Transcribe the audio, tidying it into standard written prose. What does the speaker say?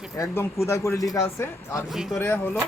একদম খোদাই করে লেখা আছে। আর ভিতরে হলো।